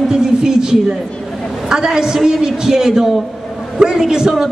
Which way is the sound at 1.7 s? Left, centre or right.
Centre.